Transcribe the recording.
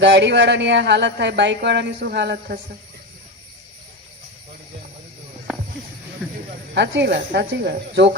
ગાડીવાળાની આ હાલત થાય, બાઇક વાળાની શું હાલત થશે? સાચી વાત, સાચી વાત. જો.